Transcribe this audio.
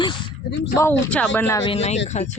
બહુ ઊંચા બનાવી નાખ્યા છે.